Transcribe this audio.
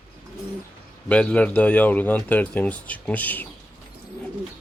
Beller daha yavrudan tertemiz çıkmış.